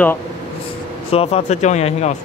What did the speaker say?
说发车交沿线港。